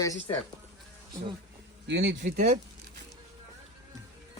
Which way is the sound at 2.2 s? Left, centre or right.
Right.